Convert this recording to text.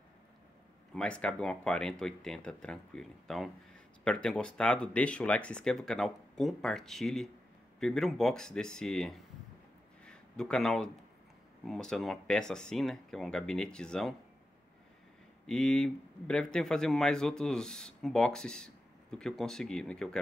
Mas cabe uma 4080 tranquilo. Então, espero que tenham gostado. Deixa o like, se inscreva no canal, compartilhe. Primeiro unboxing do canal, mostrando uma peça assim, né? Que é um gabinetezão. E em breve tenho que fazer mais outros unboxings do que eu consegui, né? Que eu quero.